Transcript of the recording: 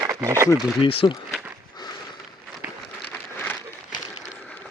Дійшли до лісу.